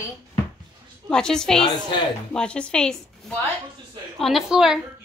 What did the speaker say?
Watch his face. Not his head. Watch his face. What? On the floor.